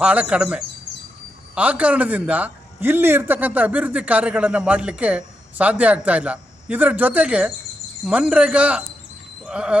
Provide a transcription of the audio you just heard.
ಭಾಳ ಕಡಿಮೆ. ಆ ಕಾರಣದಿಂದ ಇಲ್ಲಿ ಇರ್ತಕ್ಕಂಥ ಅಭಿವೃದ್ಧಿ ಕಾರ್ಯಗಳನ್ನು ಮಾಡಲಿಕ್ಕೆ ಸಾಧ್ಯ ಆಗ್ತಾಯಿಲ್ಲ. ಇದರ ಜೊತೆಗೆ ಮನ್ರೇಗಾ.